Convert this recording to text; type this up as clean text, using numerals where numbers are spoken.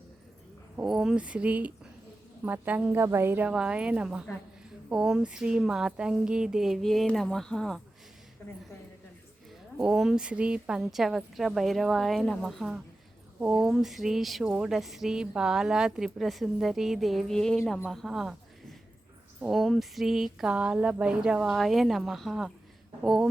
ఓం శ్రీ మతంగ భైరవాయ నమః. ఓం శ్రీ మాతంగి దేవ్యే నమః. ఓం శ్రీ పంచవక్ర భైరవాయ నమః. ఓం శ్రీ షోడశ్రీ బాలా త్రిపుర సుందరీ దేవ్యే నమః. ఓం శ్రీ కాలభైరవాయ నమః. ఓం.